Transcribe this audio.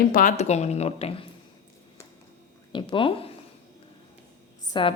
பார்த்துக்கோங்க நீங்கள் ஒரு டைம். இப்போது.